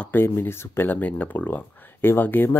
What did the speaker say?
අපේ මිනිස්සු පෙළඹෙන්න පුළුවන්. ඒ වගේම.